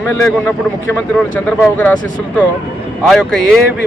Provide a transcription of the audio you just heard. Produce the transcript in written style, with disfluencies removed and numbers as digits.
ఎమ్మెల్యేగా ఉన్నప్పుడు ముఖ్యమంత్రి వాళ్ళు చంద్రబాబు గారి ఆశీస్సులతో ఆ యొక్క ఏఏబి.